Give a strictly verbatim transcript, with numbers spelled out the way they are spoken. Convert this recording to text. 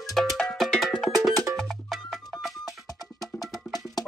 (no speech)